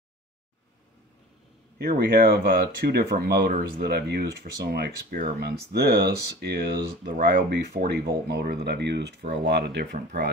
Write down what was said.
Here we have two different motors that I've used for some of my experiments. This is the Ryobi 40 volt motor that I've used for a lot of different projects.